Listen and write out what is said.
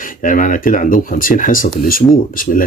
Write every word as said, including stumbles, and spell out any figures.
يعني معنى كده عندهم خمسين حصة في الأسبوع. بسم الله.